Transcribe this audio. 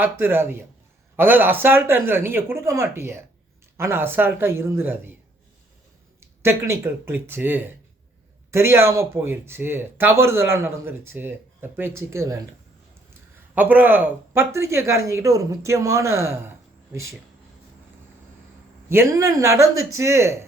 பார்த்துறாதீங்க. அதாவது அசால்ட்டாக இருந்துட நீங்கள் கொடுக்க மாட்டீங்க, ஆனால் அசால்ட்டாக இருந்துடாதீங்க. டெக்னிக்கல் கிளிச்சு, தெரியாமல் போயிடுச்சு, தவறுதலாக நடந்துருச்சு, இந்த பேச்சுக்கே வேண்டாம். அப்புறம் பத்திரிக்கைக்காரங்கிட்ட ஒரு முக்கியமான விஷயம், என்ன நடந்துச்சு?